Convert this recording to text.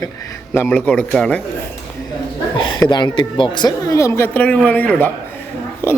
നമ്മൾ കൊടുക്കുകയാണ്. ഇതാണ് ടിപ്പ് ബോക്സ്. നമുക്ക് എത്ര രൂപ വേണമെങ്കിലും ഇടാം. അപ്പോൾ.